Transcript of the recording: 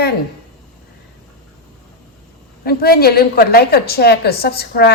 อน เพื่อนๆอย่าลืมกดไลค์กดแชร์กด subscribe.